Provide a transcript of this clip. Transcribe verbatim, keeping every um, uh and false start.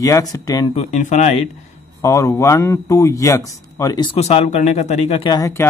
X tend to infinite और one two x. और इसको सॉल्व करने का तरीका क्या है, क्या?